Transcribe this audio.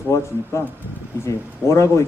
도와주니까 이제 뭐라고.